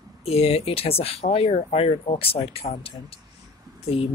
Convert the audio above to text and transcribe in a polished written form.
It has a higher iron oxide content. The